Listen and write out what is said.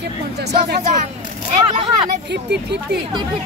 50,000. 50, 50.